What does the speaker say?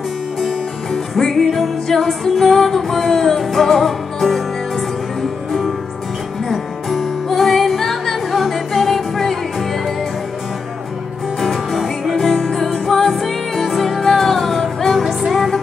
Freedom's just another word for nothing else to lose. Nothing. Well, ain't nothing, honey, if it ain't free, yeah. Feeling good was easy, Lord, when we said the